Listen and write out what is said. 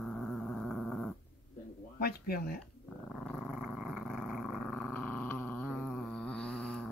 Why'd you pee on that?